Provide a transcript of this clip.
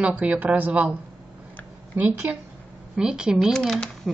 Ее прозвал Микки. Микки, Мини.